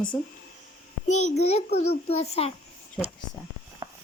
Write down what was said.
Neye göre gruplasak? Çok güzel.